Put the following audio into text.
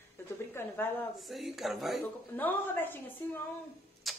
Eu tô brincando, vai logo. Isso aí, cara, vai. Não, Robertinho, assim não.